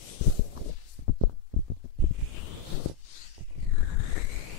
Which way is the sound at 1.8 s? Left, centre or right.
Left.